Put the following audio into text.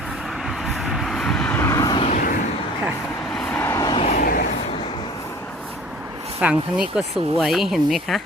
ค่ะ ฝั่งทางนี้ก็สวยเห็นไหมคะ